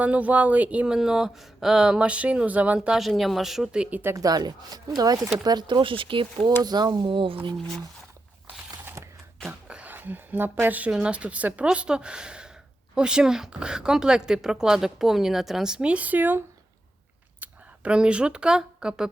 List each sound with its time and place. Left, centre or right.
0.0 s a woman's voice: centre
4.1 s speech: right
5.4 s speech: right
6.6 s speech: right
9.0 s a sound: right
9.5 s a woman's voice: centre
17.4 s speech: centre